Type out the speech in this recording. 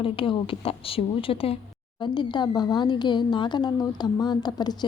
ಹೋಗಿದ್ದ. ಶಿವು ಜೊತೆ ಬಂದಿದ್ದ ಭವಾನಿಗೆ ನಾಗನನ್ನು ತಮ್ಮ ಅಂತ ಪರಿಚಯಿಸಿದ.